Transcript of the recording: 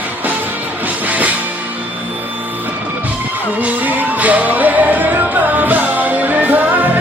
우린 별에는 밤하늘을.